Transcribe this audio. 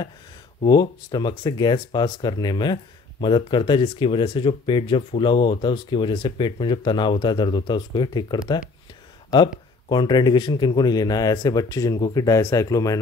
वो स्टमक से gas pass करने में मदद करता है, जिसकी वजह से जो पेट जब फूला हुआ होता है उसकी वजह से पेट में जब तनाव होता है, दर्द होता है, उसको ये ठीक करता है। अब कॉन्ट्राइंडिकेशन किनको नहीं लेना है, ऐसे बच्चे जिनको कि डायसाइक्लोमाइन।